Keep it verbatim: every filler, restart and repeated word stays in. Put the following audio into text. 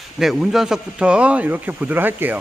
네, 운전석부터 이렇게 보도록 할게요.